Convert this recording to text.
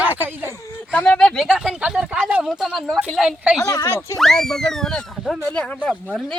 ખાઈ જાય. તમે બે ભેગા થઈને ખજૂર ખાધો, હું તો મારી નોખી લઈને ખાઈ એકલો. અલા, આજ છે બહાર બગડવાના કાઢો મેલે આંબા મરને.